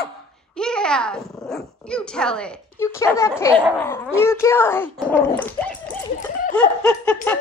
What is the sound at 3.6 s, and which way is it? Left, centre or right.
Speech, centre.